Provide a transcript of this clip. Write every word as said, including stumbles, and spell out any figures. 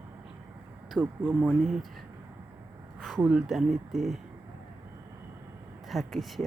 তবুও মনের ফুলদানিতে থাকে সে।